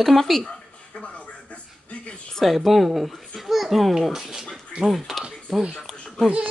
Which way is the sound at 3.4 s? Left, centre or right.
Centre.